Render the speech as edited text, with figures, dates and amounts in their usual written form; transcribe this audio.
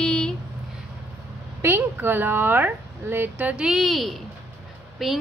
Pink color, letter D. Pink.